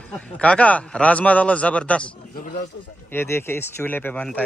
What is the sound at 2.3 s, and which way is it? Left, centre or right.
Speech, left.